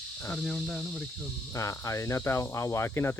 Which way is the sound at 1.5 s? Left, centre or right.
Left.